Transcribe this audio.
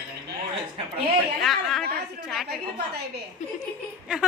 ఆట. పగిలిపోతాయి.